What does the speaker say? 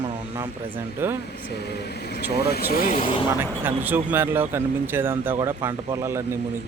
మనం ఉన్నాం present. So ఇది చూడొచ్చు, ఇది మనకి కనుచూపు మేరలో కనిపించేదంతా కూడా పంట పొలాలన్నీ మునిగి.